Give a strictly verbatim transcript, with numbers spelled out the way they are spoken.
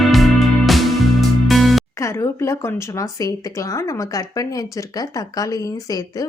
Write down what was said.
கருவேப்பிலை கொஞ்சமாக சேர்த்துக்கலாம். நம்ம கட் பண்ணி வச்சுருக்க தக்காளியையும் சேர்த்து.